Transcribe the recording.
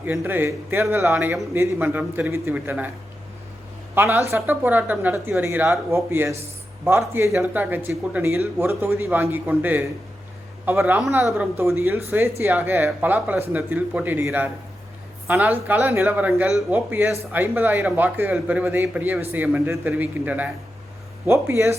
என்று தேர்தல் ஆணையம், நீதிமன்றம் தெரிவித்துவிட்டன. ஆனால் சட்ட போராட்டம் நடத்தி வருகிறார் ஓபிஎஸ். பாரதிய ஜனதா கட்சி கூட்டணியில் ஒரு தொகுதி வாங்கி கொண்டு அவர் ராமநாதபுரம் தொகுதியில் சுயேட்சையாக பலாப்பழ சின்னத்தில் போட்டியிடுகிறார். ஆனால் கள நிலவரங்கள் ஓபிஎஸ் 50,000 வாக்குகள் பெறுவதே பெரிய விஷயம் என்று தெரிவிக்கின்றன. ஓபிஎஸ்.